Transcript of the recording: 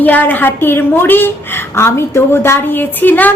হাটের মোড়ে আমি তো দাঁড়িয়েছিলাম।